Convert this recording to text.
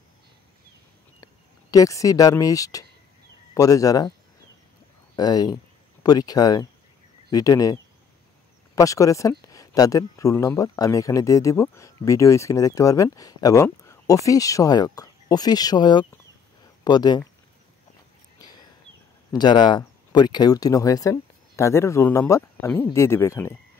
ট্যাক্সিডার্মিস্ট পদে যারা এই পরীক্ষায় রিটেনে পাশ করেছেন তাদের রোল নম্বর আমি এখানে দিয়ে দিব, ভিডিও স্ক্রিনে দেখতে পারবেন। এবং অফিস সহায়ক পদে যারা পরীক্ষায় উত্তীর্ণ হয়েছেন তাদের রোল নাম্বার আমি দিয়ে দিব এখানে।